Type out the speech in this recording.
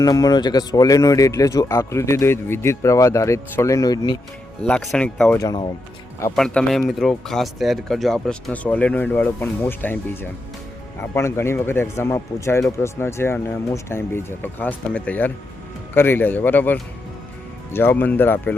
નંબરનો છે કે સોલેનોઇડ એટલે શું? આકૃતિ દોરી વિદ્યુત પ્રવાહ ધારિત સોલેનોઇડની લાક્ષણિકતાઓ જણાવો. આ પણ તમે મિત્રો ખાસ તૈયાર કરજો. આ પ્રશ્ન સોલેનોઇડવાળો પણ મોસ્ટ આઈએમપી છે. આ પણ ઘણી વખત એક્ઝામમાં પૂછાયેલો પ્રશ્ન છે અને મોસ્ટ આઈએમપી છે, તો ખાસ તમે તૈયાર કરી લેજો, બરાબર? જવાબ અંદર આપેલો.